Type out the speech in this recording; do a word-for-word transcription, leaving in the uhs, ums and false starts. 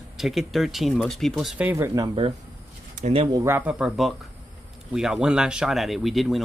Ticket thirteen, most people's favorite number. And then we'll wrap up our book. We got one last shot at it. We did win.